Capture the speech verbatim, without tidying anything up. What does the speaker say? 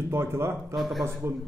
TikTok lá, então ela tá participando.